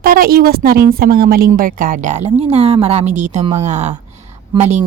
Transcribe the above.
Para iwas na rin sa mga maling barkada. Alam nyo na, marami dito mga maling